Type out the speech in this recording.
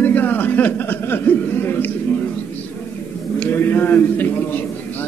To God. Thank you, Jesus.